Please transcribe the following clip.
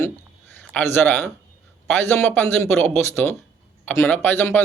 আর যারা পায়জামা পাঞ্জাবি পরে অভ্যস্ত, আপনারা পায়জামা।